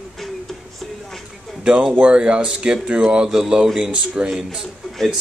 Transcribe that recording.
Don't worry, I'll skip through all the loading screens. It's